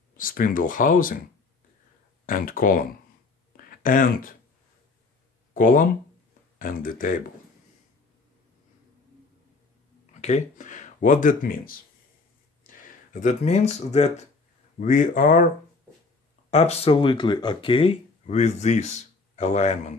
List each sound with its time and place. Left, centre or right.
0.2 s speech: left
2.2 s speech: left
5.5 s speech: left
10.2 s speech: left